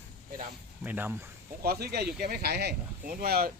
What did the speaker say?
ไม่ดำ ไม่ดำ ผมขอซื้อแกอยู่แกไม่ขายให้ ผมว่า